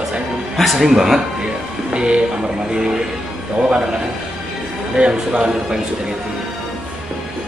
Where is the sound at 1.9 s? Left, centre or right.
Right.